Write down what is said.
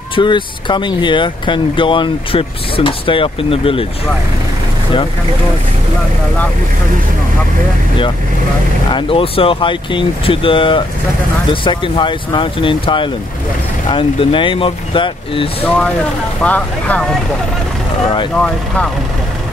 Tourists coming here can go on trips and stay up in the village. Right. So they can go learn the Lahu traditional up there. Yeah. Right. And also hiking to the second highest mountain in Thailand. Yes. And the name of that is Doi Pha Hom Pok. Right. Doi Pha Hom Pok.